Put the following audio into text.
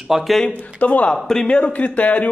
Ok? Então vamos lá. Primeiro critério.